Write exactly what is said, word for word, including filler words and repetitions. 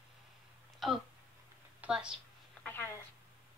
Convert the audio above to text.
Oh, plus, I kind of